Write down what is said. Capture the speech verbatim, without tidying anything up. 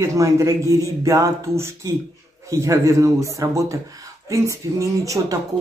Привет, мои дорогие ребятушки. Я вернулась с работы. В принципе, мне ничего такого.